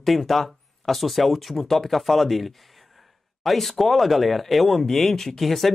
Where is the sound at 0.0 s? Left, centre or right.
Centre.